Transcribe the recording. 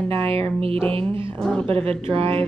And I are meeting a little bit of a drive.